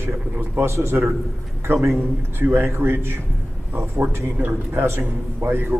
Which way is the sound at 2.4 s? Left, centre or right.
Right.